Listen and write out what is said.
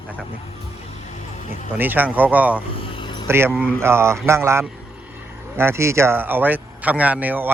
นะครับนี่ตอนนี้ช่างเขาก็ เตรียมนั่งร้าน นะที่จะเอาไว้ทำงานใน